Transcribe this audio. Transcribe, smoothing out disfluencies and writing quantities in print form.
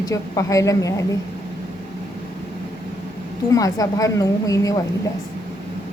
जग पाहायला मिळाले. तू माझा भार 9 महिने वाहिलास.